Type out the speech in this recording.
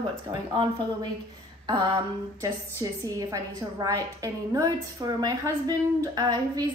What's going on for the week, just to see if I need to write any notes for my husband, if he's